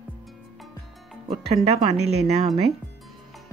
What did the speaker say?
और ठंडा पानी लेना है हमें।